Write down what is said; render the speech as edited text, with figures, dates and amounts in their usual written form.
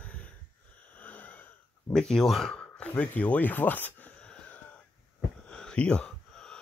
Mickey, hoor, Mickey, hoor je wat? Hier.